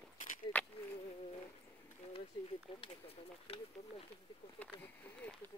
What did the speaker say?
Et puis on a essayé des pommes, bon, ça n'a pas marché, les pommes, elle faisait des compotes avec nous, elle faisait.